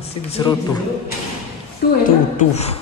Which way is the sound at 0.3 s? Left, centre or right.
Centre.